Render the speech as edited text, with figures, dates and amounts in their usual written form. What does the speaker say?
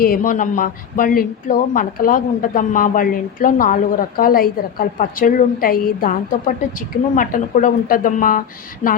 ఏమోనమ్మా, వాళ్ళ ఇంట్లో మనకలాగా ఉండదమ్మా. వాళ్ళ ఇంట్లో 4 రకాల 5 రకాల పచ్చళ్ళు ఉంటాయి. దాంతోపాటు చికెను మటన్ కూడా ఉంటుందమ్మా. నా.